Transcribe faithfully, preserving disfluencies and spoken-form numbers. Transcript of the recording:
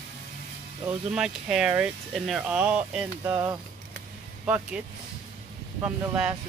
Those are my carrots, and they're all in the buckets from the last